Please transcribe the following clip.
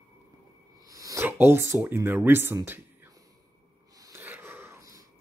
Also, in a recent